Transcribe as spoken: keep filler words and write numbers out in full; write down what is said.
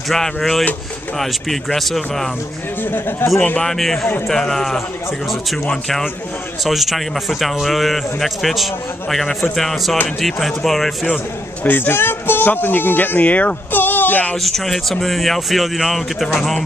Drive early, uh, just be aggressive. Um, blew one by me with that, uh, I think it was a two one count. So I was just trying to get my foot down a little earlier. Next pitch, I got my foot down, saw it in deep, and I hit the ball right field. So you just something you can get in the air? Yeah, I was just trying to hit something in the outfield, you know, get the run home.